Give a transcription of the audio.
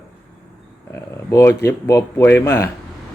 บ่เจ็บบ่ป่วยมา